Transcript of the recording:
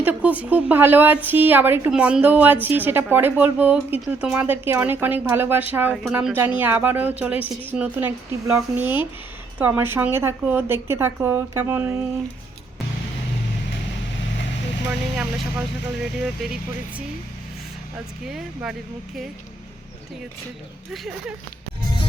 তো খুব খুব ভালো আছি, আবার একটু মন্দও আছি, সেটা পরে বলবো। কিন্তু তোমাদেরকে অনেক অনেক ভালোবাসা ও প্রণাম জানিয়ে আবারও চলে এসেছি নতুন একটি ব্লগ নিয়ে। তো আমার সঙ্গে থাকো, দেখতে থাকো কেমন। গুড মর্নিং, আমরা সকাল সকাল রেডি হয়ে বেরিয়ে পড়েছি আজকে বাড়ির মুখে, ঠিক আছে।